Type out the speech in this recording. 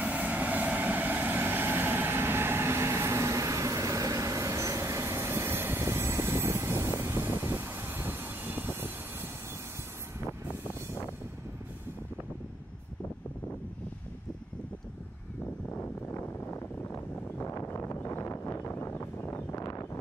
(no speech)